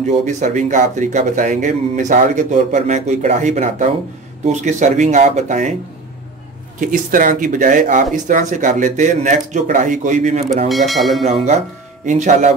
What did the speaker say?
जो भी सर्विंग का आप तरीका बताएंगे, मिसाल के तौर पर मैं कोई कढ़ाई बनाता हूँ तो उसकी सर्विंग आप बताएं कि इस तरह की बजाय आप इस तरह से कर लेते हैं। नेक्स्ट जो कढ़ाई कोई भी मैं बनाऊंगा, सालन बनाऊंगा, इंशाल्लाह।